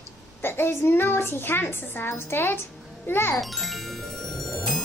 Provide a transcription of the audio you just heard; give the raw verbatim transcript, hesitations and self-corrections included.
But those naughty cancer cells did. Look.